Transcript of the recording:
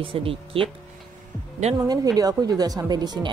Sedikit. Dan mungkin video aku juga sampai di sini.